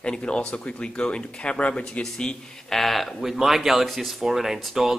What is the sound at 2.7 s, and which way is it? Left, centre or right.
Speech, centre.